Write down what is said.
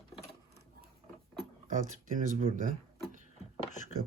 Alt ipliğimiz burada. Şu